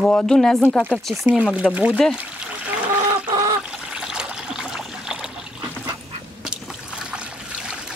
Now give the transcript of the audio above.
Vodu, ne znam kakav će snimak da bude.